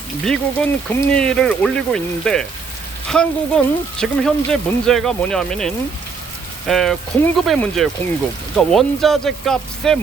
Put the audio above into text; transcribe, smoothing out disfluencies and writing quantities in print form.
미국은 금리를 올리고 있는데 한국은 지금 현재 문제가 뭐냐면은 공급의 문제예요. 공급. 그러니까 원자재 값의.